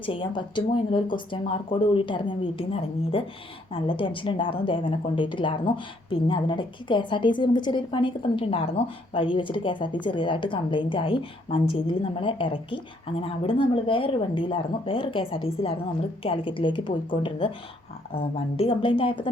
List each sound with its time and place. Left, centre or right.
0.0 s a woman's voice: left
3.7 s a woman's voice: left